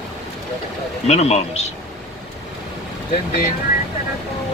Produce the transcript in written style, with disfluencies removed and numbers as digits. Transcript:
Minimums. Landing.